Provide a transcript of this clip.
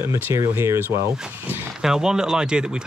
Material here as well. Now, one little idea that we've